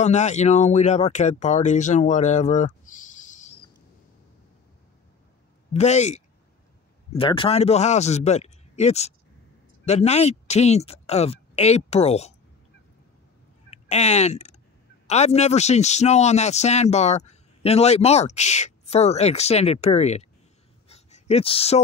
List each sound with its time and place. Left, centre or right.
0.0 s speech: left
5.7 s a man's voice: left
13.7 s a man's voice: left
20.9 s a sound: left